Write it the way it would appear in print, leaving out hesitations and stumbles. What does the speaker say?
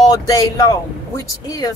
All day long, which is